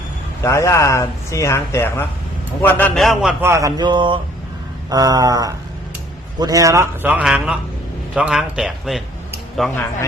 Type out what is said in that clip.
ฉายาสี่หางแตกเนาะงวดนั้นเนี่ยงวดพ่อกันอยู่ กุญแฮเนาะสองหางเนาะสองหางแตกเลย สองหาง